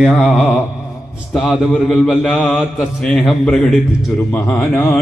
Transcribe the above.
ഉസ്താദ് അവർകൾ വല്ലാത്ത സ്നേഹം പ്രകടിപ്പിച്ചൊരു മഹാനാണ്.